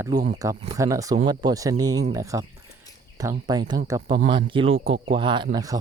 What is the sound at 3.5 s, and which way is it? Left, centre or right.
Speech, centre.